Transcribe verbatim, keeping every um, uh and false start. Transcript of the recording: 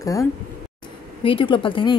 இருக்குது. வீட்டுக்குள்ளே பார்த்தீங்கன்னா.